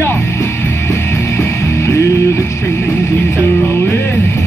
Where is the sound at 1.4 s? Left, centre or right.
Left.